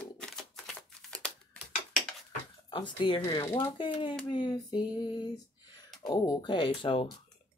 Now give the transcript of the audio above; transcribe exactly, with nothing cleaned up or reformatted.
I'm still here walking in Memphis. Oh, okay. So.